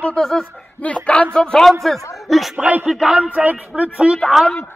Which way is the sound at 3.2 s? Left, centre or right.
Right.